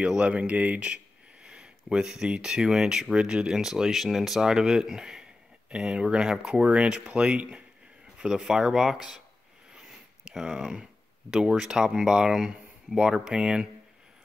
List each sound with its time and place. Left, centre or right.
0.0 s speech: centre